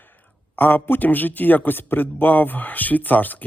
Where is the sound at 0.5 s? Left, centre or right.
Left.